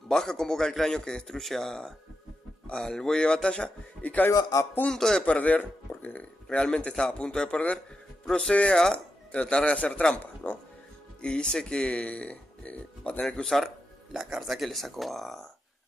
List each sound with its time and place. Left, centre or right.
0.1 s a man's voice: centre
4.0 s speech: left
4.9 s a man's voice: centre
5.2 s speech: left
6.5 s a man's voice: left
10.1 s music: left
11.1 s speech: centre
14.1 s speech: centre